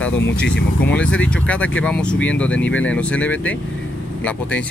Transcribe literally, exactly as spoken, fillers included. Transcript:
Muchísimo. Como les he dicho, cada que vamos subiendo de nivel en los L V T, la potencia